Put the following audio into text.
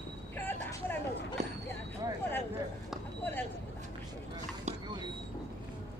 看他打过来了，我不打呀，他过来我就打，他过来我不打。给我一个。